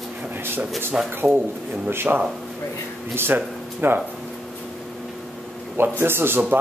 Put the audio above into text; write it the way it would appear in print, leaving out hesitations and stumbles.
I said, it's not cold in the shop. Right. He said, no. What this is about.